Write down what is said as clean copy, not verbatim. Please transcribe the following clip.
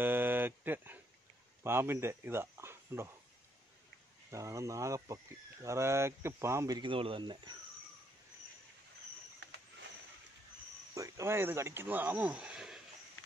Correct പാമ്പിന്റെ ഇതാ കണ്ടോ, ഇതാണ് നാഗപ്പക്കി. കറക്റ്റ് പാമ്പിരിക്കുന്ന പോലെ തന്നെ. ഇത് കടിക്കുന്നതാണോ?